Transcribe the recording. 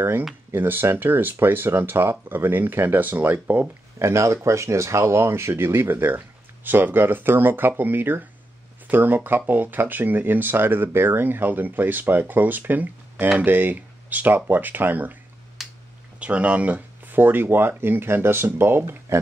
Bearing in the center is place it on top of an incandescent light bulb. And now the question is, how long should you leave it there? So I've got a thermocouple meter, thermocouple touching the inside of the bearing held in place by a clothespin, and a stopwatch timer. Turn on the 40 watt incandescent bulb, and